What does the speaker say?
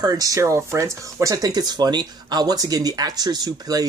Her and Cheryl are friends, which I think is funny. Once again, the actress who plays